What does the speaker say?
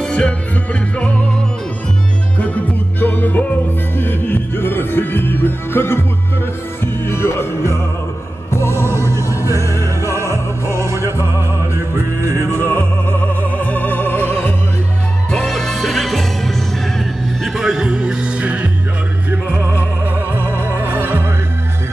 Сердцу прижал, как будто он Волжский видел разливы, как будто Россию обнял. Помнит Вена, помнят Альпы Дунай, тот цветущий и поющий яркий май.